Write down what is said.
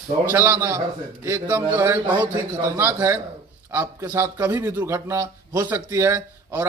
चलाना एकदम जो है बहुत ही खतरनाक है। आपके साथ कभी भी दुर्घटना हो सकती है। और।